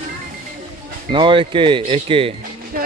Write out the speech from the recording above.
No, es que.